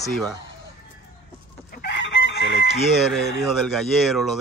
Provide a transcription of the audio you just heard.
Se le quiere, el hijo del gallero, lo